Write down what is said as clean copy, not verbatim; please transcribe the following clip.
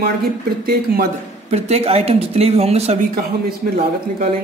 की प्रत्येक मद, प्रत्येक आइटम जितने भी होंगे सभी का हम इसमें लागत निकालेंगे।